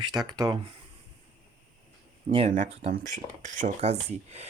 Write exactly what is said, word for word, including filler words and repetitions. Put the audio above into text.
Tak to nie wiem, jak to tam przy, przy okazji.